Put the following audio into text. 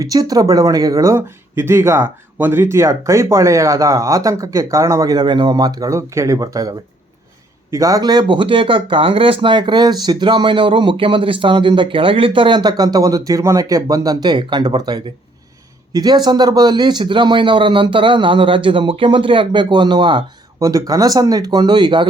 ವಿಚಿತ್ರ ಬೆಳವಣಿಗೆಗಳು ಇದೀಗ ಒಂದು ರೀತಿಯ ಕೈಪಾಳೆಯಾದ ಆತಂಕಕ್ಕೆ ಕಾರಣವಾಗಿದ್ದಾವೆ ಎನ್ನುವ ಮಾತುಗಳು ಕೇಳಿ ಬರ್ತಾ ಇದ್ದಾವೆ. ಈಗಾಗಲೇ ಬಹುತೇಕ ಕಾಂಗ್ರೆಸ್ ನಾಯಕರೇ ಸಿದ್ದರಾಮಯ್ಯನವರು ಮುಖ್ಯಮಂತ್ರಿ ಸ್ಥಾನದಿಂದ ಕೆಳಗಿಳಿತಾರೆ ಅಂತಕ್ಕಂಥ ಒಂದು ತೀರ್ಮಾನಕ್ಕೆ ಬಂದಂತೆ ಕಂಡು ಬರ್ತಾ ಇದೆ. ಇದೇ ಸಂದರ್ಭದಲ್ಲಿ ಸಿದ್ದರಾಮಯ್ಯನವರ ನಂತರ ನಾನು ರಾಜ್ಯದ ಮುಖ್ಯಮಂತ್ರಿ ಆಗಬೇಕು ಅನ್ನುವ ಒಂದು ಕನಸನ್ನಿಟ್ಕೊಂಡು ಈಗಾಗಲೇ.